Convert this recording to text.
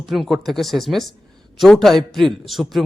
Supreme court থেকে শেষমেশ 4 April supreme.